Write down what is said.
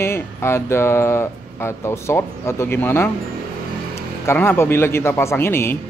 Ada atau short atau gimana? Karena apabila kita pasang ini,